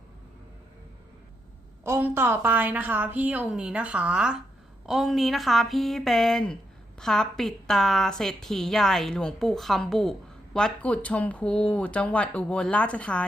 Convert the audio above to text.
องค์ต่อไปนะคะพี่องค์นี้นะคะ องค์นี้นะคะพี่เป็นพระปิดตาเศรษฐีใหญ่หลวงปู่คำบุ วัดกุดชมพู จังหวัดอุบลราชธา